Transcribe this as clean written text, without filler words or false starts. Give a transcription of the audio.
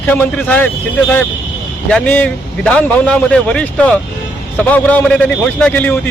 मुख्यमंत्री साहेब शिंदे साहेब यांनी विधान भवनामध्ये वरिष्ठ सभागृहामध्ये त्यांनी घोषणा केली होती.